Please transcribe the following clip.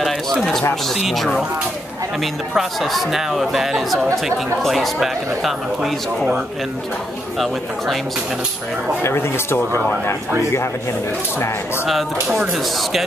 I assume it's procedural. I mean, the process now of that is all taking place back in the Common Pleas Court and with the claims administrator. Everything is still a go on that. You haven't hit any snags. The court has scheduled.